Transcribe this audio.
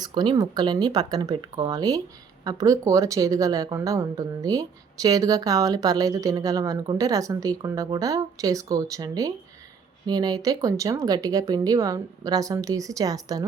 చేసుకొని ముక్కలన్నీ పక్కన పెట్టుకోవాలి. అప్పుడు కూర చేదుగా లేకుండా ఉంటుంది. చేదుగా కావాలి పర్లేదు తినగలం అనుకుంటే రసం తీయకుండా కూడా చేసుకోవచ్చండి. నేనైతే కొంచెం గట్టిగా పిండి రసం తీసి చేస్తాను.